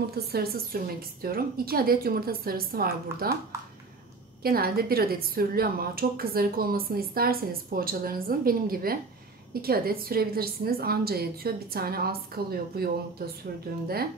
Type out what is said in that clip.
Yumurta sarısı sürmek istiyorum. 2 adet yumurta sarısı var burada. Genelde 1 adet sürülüyor ama çok kızarık olmasını isterseniz poğaçalarınızın benim gibi 2 adet sürebilirsiniz. Anca yetiyor. Bir tane az kalıyor bu yoğunlukta sürdüğümde.